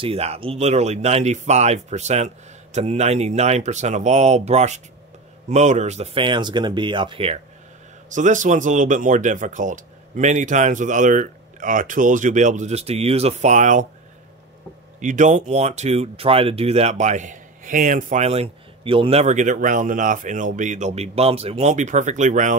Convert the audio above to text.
See that. Literally 95% to 99% of all brushed motors, the fan's going to be up here. So this one's a little bit more difficult. Many times with other tools, you'll be able to just to use a file. You don't want to try to do that by hand filing. You'll never get it round enough, and there'll be bumps. It won't be perfectly round.